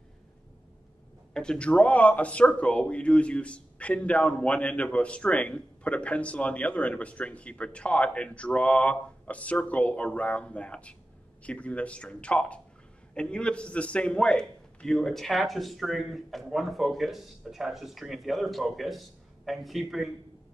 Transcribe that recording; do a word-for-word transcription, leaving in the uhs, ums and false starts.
And to draw a circle, what you do is you pin down one end of a string, put a pencil on the other end of a string, keep it taut, and draw a circle around that, keeping the string taut. An ellipse is the same way. You attach a string at one focus, attach a string at the other focus, and keeping